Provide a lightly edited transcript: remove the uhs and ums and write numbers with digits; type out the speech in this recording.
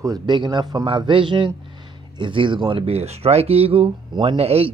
Is big enough for my vision. It's either going to be a Strike Eagle 1 to 8.